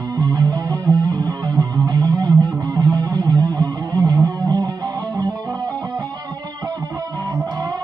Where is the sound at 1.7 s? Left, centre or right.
Right.